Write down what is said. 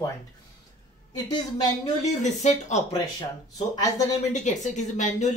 Point. It is manually reset operation. So as the name indicates, it is manually.